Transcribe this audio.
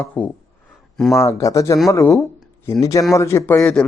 మా గత జన్మలు ఎన్ని జన్మలు చెప్పాయో తెలుసు.